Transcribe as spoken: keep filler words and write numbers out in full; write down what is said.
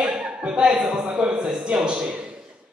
Пытается познакомиться с девушкой.